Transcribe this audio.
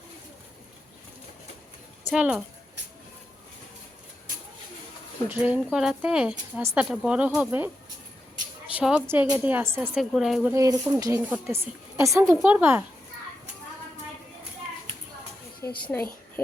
চলো, ড্রেন করাতে রাস্তাটা বড় হবে, সব জায়গা দিয়ে আস্তে আস্তে ঘুরায় ঘুরে এরকম ড্রেন করতেছে। এসান, তুমি পড়বা? শেষ নাই।